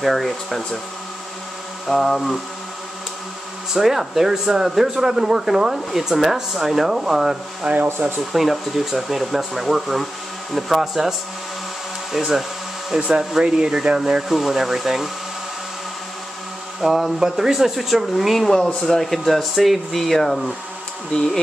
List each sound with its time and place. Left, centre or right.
0.0 s speech: centre
1.9 s a sound: centre
3.7 s speech: centre
7.6 s speech: right
8.3 s speech: centre
16.8 s speech: centre